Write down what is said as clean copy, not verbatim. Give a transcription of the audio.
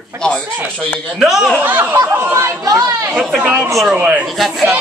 Oh, should I show you again? No! Oh my God! Put the gobbler away.